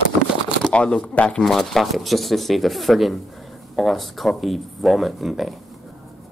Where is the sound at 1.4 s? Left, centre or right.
Centre.